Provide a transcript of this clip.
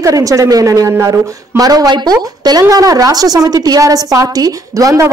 వక్రీకరించడమేనని అన్నారు. మరోవైపు తెలంగాణ రాష్ట్ర సమితి టీఆర్ఎస్ పార్టీ ద్వంద్వ